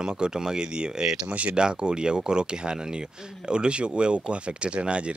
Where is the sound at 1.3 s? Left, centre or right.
Right.